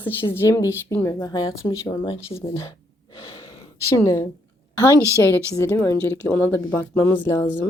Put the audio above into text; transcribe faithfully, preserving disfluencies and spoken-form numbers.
Nasıl çizeceğimi de hiç bilmiyorum. Ben hayatımda hiç orman çizmedim. Şimdi hangi şeyle çizelim? Öncelikle ona da bir bakmamız lazım.